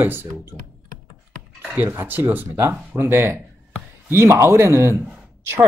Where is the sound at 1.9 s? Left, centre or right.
Right.